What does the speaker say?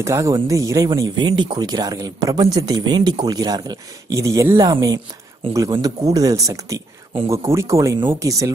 இதுக்காக வந்து இறைவனை வேண்டிக் கொள்கிறார்கள், பிரபஞ்சத்தை வேண்டிக் கொள்கிறார்கள். இது எல்லாமே உங்களுக்கு வந்து கூடுதல் சக்தி. உங்க குறிக்கோளை நோக்கி.